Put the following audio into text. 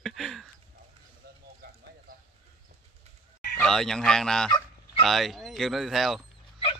Rồi nhận hàng nè. Rồi kêu nó đi theo.